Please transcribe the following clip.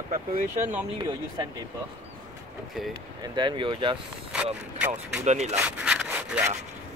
Preparation, normally we will use sandpaper. Okay. And then we will just kind of smoothen it lah. Yeah.